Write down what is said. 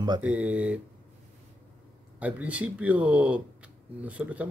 Combate. Al principio nosotros estamos.